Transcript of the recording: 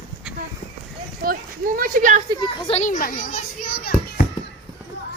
Oy, bu maçı bir artık bir kazanayım ben ya.